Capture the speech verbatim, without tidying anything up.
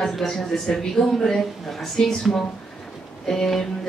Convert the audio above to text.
Relaciones de servidumbre, de racismo, eh,